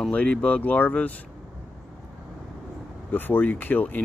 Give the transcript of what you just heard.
Ladybug larvae before you kill any.